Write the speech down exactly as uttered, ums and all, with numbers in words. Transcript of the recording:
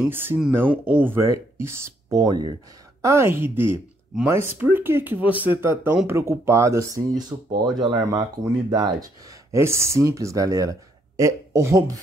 Se não houver spoiler. Ah, R D, mas por que que você tá tão preocupado assim? Isso pode alarmar a comunidade. É simples, galera. É óbvio.